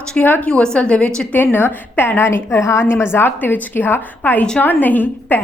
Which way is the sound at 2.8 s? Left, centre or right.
Left.